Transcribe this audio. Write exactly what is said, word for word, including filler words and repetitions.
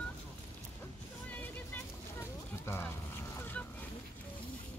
좋다.